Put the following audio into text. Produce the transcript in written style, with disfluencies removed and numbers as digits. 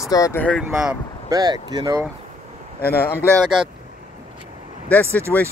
Start to hurting my back, you know. And I'm glad I got that situation.